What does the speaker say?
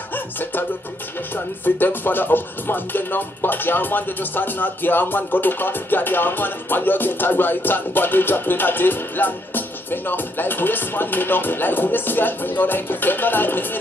Set a reputation for them follow up. Man, you know, but yeah, man, you just a not yeah, man. Go look at girl, yeah, man. Man, you get a right hand body dropping at the land. Me no like waste man, me no like waste girl, me no like if you no like me.